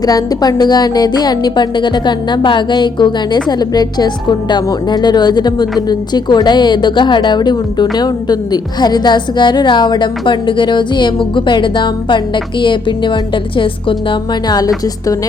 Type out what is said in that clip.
సంక్రాంతి పండుగ అనేది అన్ని పండుగల కన్నా బాగా ఎక్కువగానే సెలబ్రేట్ చేసుకుంటాము. నెల రోజుల ముందు నుంచి కూడా ఏదో ఒక హడావిడి ఉంటూనే ఉంటుంది. హరిదాస్ గారు రావడం, పండుగ రోజు ఏ ముగ్గు పెడదాం, పండక్కి ఏ పిండి వంటలు చేసుకుందాం అని ఆలోచిస్తూనే.